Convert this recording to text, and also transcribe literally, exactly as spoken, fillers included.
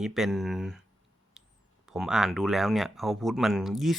นี้เป็น ผมอ่านดูแล้วเนี่ย output มัน